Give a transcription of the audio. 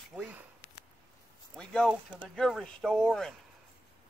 We go to the jewelry store and